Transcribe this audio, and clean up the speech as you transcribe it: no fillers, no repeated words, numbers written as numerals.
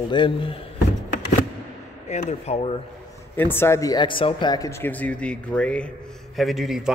In and their power. Inside, the XL package gives you the gray heavy-duty